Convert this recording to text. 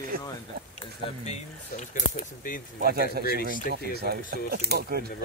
There's beans. I was going to put some beans in there. I don't take really sticky as like a sauce. Not good.